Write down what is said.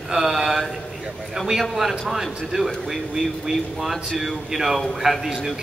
And we have a lot of time to do it. We want to, you know, have these new